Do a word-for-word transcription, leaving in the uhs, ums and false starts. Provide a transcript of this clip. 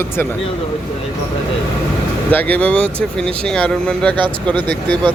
হচ্ছে না। যাক, এভাবে হচ্ছে ফিনিশিং আয়রনম্যানরা কাজ করে, দেখতেই পাচ্ছেন।